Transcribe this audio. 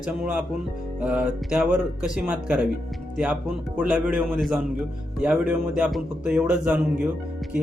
त्याच्यामुळं आपण त्यावर कशी मात करावी ते आपण पुढल्या व्हिडिओमध्ये जाणून घेऊ. या व्हिडिओमध्ये आपण फक्त एवढंच जाणून घेऊ की.